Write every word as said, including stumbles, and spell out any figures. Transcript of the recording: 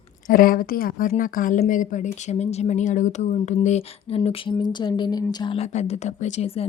రేవతి అపర్ణ కాళ్ళ మీద పడి క్షమించమని అడుగుతూ ఉంటుంది. నన్ను క్షమించండి, నేను చాలా పెద్ద తప్పే చేశాను.